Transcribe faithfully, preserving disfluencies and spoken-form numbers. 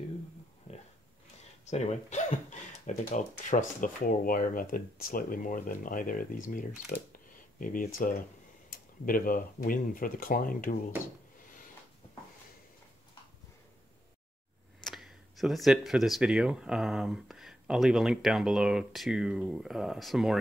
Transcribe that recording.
Yeah. So anyway, I think I'll trust the four wire method slightly more than either of these meters, but maybe it's a bit of a win for the Klein tools. So that's it for this video. Um, I'll leave a link down below to uh, some more